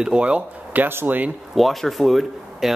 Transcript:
Oil, gasoline, washer fluid,